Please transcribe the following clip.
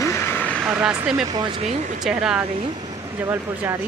और रास्ते में पहुंच गई हूँ, उचेहरा आ गई हूँ, जबलपुर जा रही।